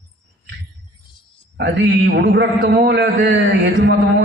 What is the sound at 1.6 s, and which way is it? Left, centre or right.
A man's voice, right.